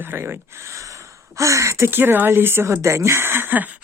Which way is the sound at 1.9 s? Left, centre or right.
Right.